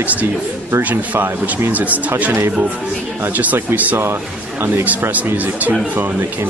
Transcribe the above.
60 version 5, which means it's touch enabled, just like we saw on the XpressMusic 2 phone that came